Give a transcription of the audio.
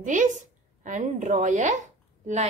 This and draw a line.